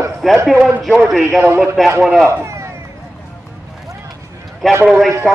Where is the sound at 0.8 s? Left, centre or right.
Centre.